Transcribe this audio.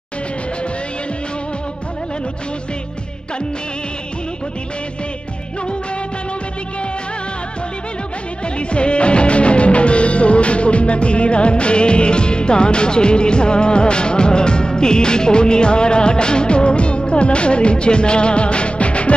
ఎన్నో కలలను చూసి కన్నీ కునుకొదిలేసే నువ్వే తను వెతికే ఆ తొలి వెలుగని తెలిసే. కోరుకున్న తీరాన్నే తాను చేరినా తీరిపోని ఆరాటంతో కలవరించెనా.